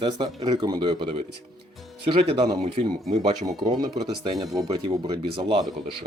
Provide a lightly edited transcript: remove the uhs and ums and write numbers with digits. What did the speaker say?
Мистецтва, рекомендую подивитися. В сюжеті даного мультфільму ми бачимо кровне протистояння двох братів у боротьбі за владу, коли.